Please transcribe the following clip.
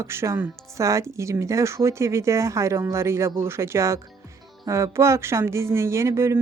Akşam saat 20'de Show TV'de hayranlarıyla buluşacak. Bu akşam dizinin yeni bölümü.